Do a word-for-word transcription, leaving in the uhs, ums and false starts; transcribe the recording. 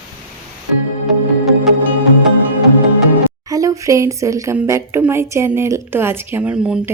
Hello friends, welcome back to my channel. তো আজকে আমার মনটা